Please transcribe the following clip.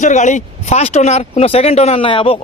গাড়ি, first owner, কোনো second ওনার নাই। আবো।